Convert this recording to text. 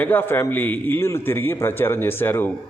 Mega family ఇల్లులు తిరిగి ప్రచారం చేశారు.